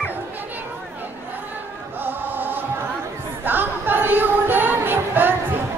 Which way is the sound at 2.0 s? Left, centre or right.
Right.